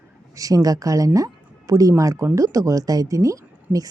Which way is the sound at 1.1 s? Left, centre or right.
Right.